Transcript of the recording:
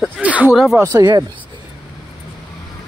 Whatever I say happens.